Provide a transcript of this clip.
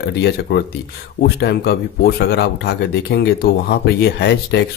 रिया चक्रवर्ती, उस टाइम का भी पोस्ट अगर आप उठा के देखेंगे तो वहाँ पर ये हैशटैग्स।